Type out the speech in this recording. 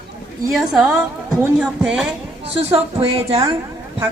이어서 본협회 수석 부회장.